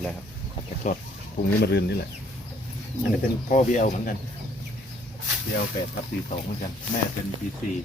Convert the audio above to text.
แล้วครับขับจะคลอดพรุ่งนี้มะรืนนี่แหละ อันนี้เป็นพ่อ BL เหมือนกัน BL 8/42เหมือนกัน แม่เป็น PC